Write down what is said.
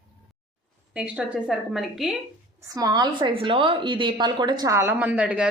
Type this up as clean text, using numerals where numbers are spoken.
Next వచ్చేసరికి మనకి small సైజులో ఈ దీపాలు కూడా చాలా మంది అడిగారు.